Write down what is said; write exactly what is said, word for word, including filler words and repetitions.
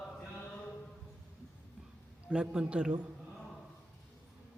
Black ಪಂತರು.